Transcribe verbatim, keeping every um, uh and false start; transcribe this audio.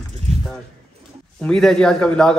उम्मीद है जी आज का व्लॉग।